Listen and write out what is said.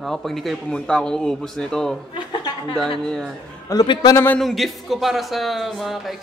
Ako, pag hindi kayo pumunta, akong uubos nito. Ang dami niya. Ang lupit pa naman nung gift ko para sa mga ka.